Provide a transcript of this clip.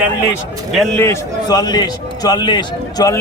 42, 42, 44, 44, 44।